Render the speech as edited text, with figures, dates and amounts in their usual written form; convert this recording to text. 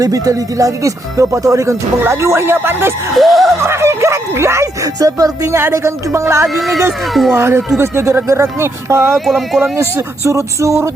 Lebih teliti lagi guys. Siapa tahu ada ikan cupang lagi. Wah, ini apaan guys? Oh my god guys, sepertinya ada ikan cupang lagi nih guys. Wah, ada tugas dia gerak-gerak nih. Kolam-kolamnya surut-surut.